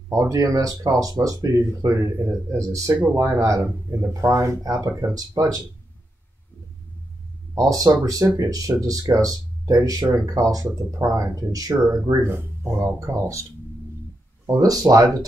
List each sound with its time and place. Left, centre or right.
0.1 s speech: right
7.5 s speech: right
12.2 s speech: right
14.5 s speech: right